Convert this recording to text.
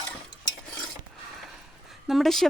നമ്മുടെ ഷെഫ്.